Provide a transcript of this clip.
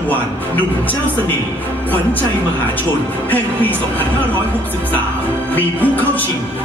วัลหนุ่มเจ้าเสน่ห์ขวัญใจมหาชนแห่งปี 2563 มีผู้เข้าชิง